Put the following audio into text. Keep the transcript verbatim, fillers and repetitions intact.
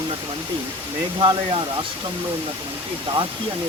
ఉన్నటువంటి మేఘాలయ రాష్ట్రంలో ఉన్నటువంటి డాకి అనే.